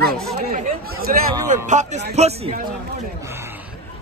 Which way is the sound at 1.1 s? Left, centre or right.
Right.